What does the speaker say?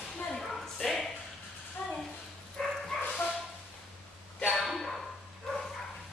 Stay. Up. Down.